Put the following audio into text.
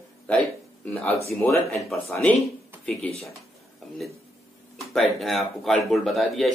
right, oxymoron and personification. हमने आपको Karl bolt बता दिया।